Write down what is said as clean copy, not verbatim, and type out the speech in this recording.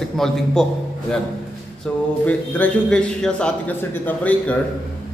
Molding po. Ayan. So, diretso guys siya sa ating circuit breaker.